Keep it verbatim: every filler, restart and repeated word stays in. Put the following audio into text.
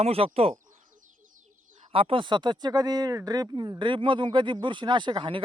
थांबू शकतो. आपण सततचे कधी ड्रीप ड्रीपमधून कधी बुरशीनाशक हानी.